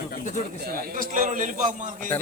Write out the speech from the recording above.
Interest లేని వాళ్ళు వెళ్ళిపోక మనకి.